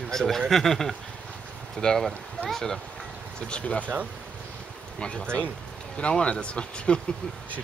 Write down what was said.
I don't want it. תודה רבה, זה בסדר. זה בשבילך. אפשר? אם את רוצה. טעים. If you don't want it, that's fine too.